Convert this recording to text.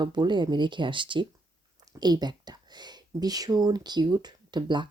বলে আমি রেখে আসছি। এই ব্যাগটা ভীষণ কিউট, একটা ব্ল্যাক।